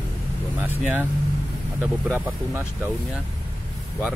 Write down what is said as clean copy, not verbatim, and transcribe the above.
Tunasnya ada beberapa tunas daunnya.